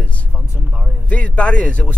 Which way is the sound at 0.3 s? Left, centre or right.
Right.